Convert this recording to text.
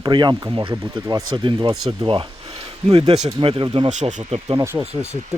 Приямка може бути 21-22. Ну і 10 метрів до насосу, тобто насос висить.